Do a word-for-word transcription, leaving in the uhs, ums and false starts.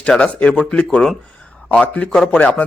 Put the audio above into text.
Status, এরপর click করুন। Click করার পরে আপনার।